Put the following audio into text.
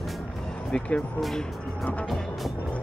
Be careful with the Okay.